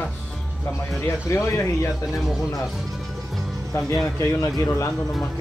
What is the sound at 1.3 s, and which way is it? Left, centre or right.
Speech, left.